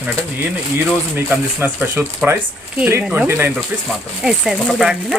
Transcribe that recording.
అంటే నేను ఈ రోజు మీకు అందిస్తున్న special price ₹329 మాత్రమే. Yes sir. ఒక ప్యాకెట్.